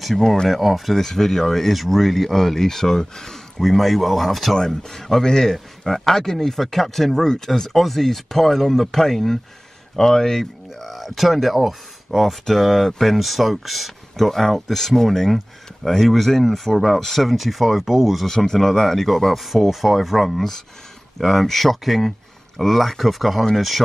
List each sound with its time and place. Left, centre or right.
0.1 s speech: centre
1.0 s speech: centre
3.6 s speech: centre
4.6 s speech: centre
10.8 s speech: centre
14.1 s speech: centre
18.3 s speech: centre